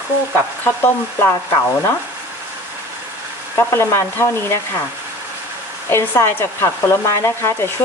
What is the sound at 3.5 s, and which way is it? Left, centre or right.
Speech, left.